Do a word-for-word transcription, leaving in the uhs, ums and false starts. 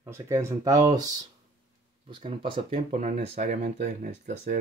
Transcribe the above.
No se queden sentados, busquen un pasatiempo, no necesariamente necesita ser.